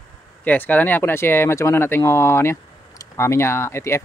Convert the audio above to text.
Okay, sekarang ni aku nak share macam mana nak tengok ni minyak ATF.